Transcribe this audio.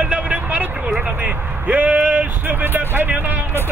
എല്ലാവരെയും മറച്ചുകൊള്ളണമേ. യേശുവിന്റെ ധന്യനാമത്തിൽ.